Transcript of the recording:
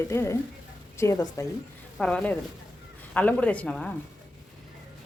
అయితే చేదొస్తాయి, పర్వాలేదు. అల్లం కూడా తెచ్చినావా?